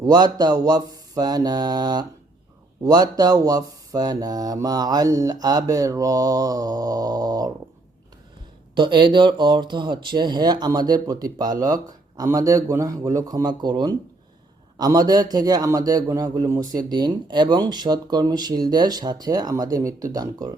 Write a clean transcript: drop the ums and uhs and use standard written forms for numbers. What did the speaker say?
ওয়াতাওয়াফানা ওয়াতাওয়াফানা মাআল আবরার। তো এদের অর্থ হচ্ছে, হে আমাদের প্রতিপালক, আমাদের গুনাহগুলো ক্ষমা করুন, আমাদের থেকে আমাদের গুনাহগুলো মুছে দিন এবং সৎকর্মশীলদের সাথে আমাদের মৃত্যু দান করুন।